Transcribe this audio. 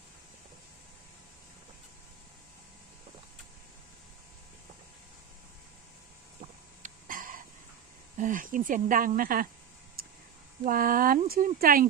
กินเสียงดังนะคะ หวานชื่นใจ